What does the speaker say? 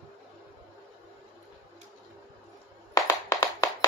(no speech)